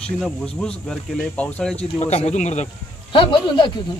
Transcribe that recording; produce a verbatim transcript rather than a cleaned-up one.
बुशीनं भुसभुस घर केले. पावसाळ्याचे दिवस आहेत. मधून घर दाखव. हा, मधून दाखवतो.